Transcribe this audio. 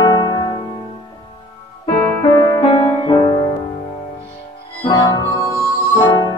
Hello.